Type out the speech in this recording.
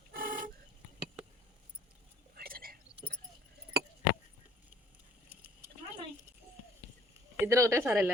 ఇద్దరు ఒకటేసారి.